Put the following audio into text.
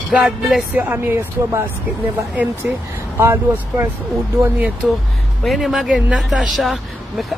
God bless you, and may your store basket never empty. All those persons who donate to, what your name again, Natasha.